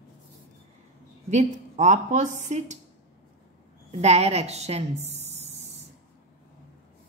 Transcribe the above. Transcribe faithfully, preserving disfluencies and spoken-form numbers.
With opposite directions.